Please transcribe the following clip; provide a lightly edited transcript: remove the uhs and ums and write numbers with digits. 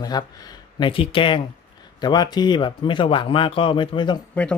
นะครับ ในที่แจ้ง แต่ว่าที่แบบไม่สว่างมากก็ไม่ต้อง